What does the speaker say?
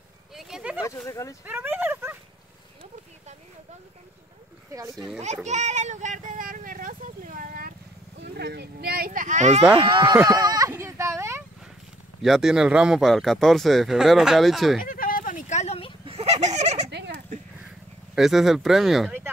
¿Y de quién es eso? Pero mira, no, porque también los dos estamos entrando. Sí, es que él en lugar de darme rosas me va a dar un ramito. Mira, ahí está. ¿Dónde está? Ahí está, ¿ve? Ya tiene el ramo para el 14 de febrero, Caliche. Este se va para mi caldo, mi. Venga. Ese es el premio.